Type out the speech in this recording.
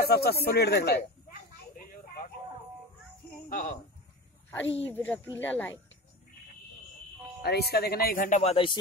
सबसे सॉलिड देख लाएगा। अरे बेटा पीला लाइट। अरे इसका देखना एक घंटा बाद ऐसी।